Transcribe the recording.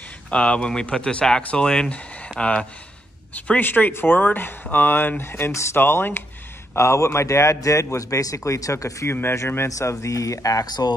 When we put this axle in, it's pretty straightforward on installing. What my dad did was basically took a few measurements of the axle.